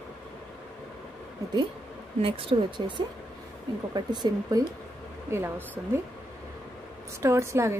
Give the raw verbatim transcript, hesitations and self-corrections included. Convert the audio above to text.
ఇది. నెక్స్ట్ వచ్చేసి ఇంకొకటి సింపుల్ ఇలా వస్తుంది, స్టర్ట్స్ లాగా.